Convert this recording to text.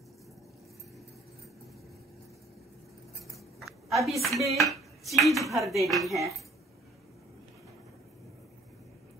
अब इसमें चीज भर देनी है।